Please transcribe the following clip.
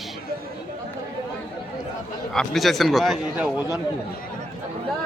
আপনি চাইছেন কত? এটা ওজন কি?